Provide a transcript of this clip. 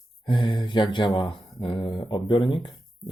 Jak działa odbiornik?